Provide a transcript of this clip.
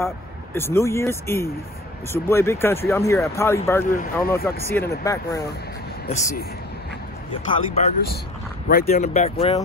It's New Year's Eve. It's your boy Big Country. I'm here at Polly Burger. I don't know if y'all can see it in the background. Let's see. Yeah, Polly Burgers right there in the background.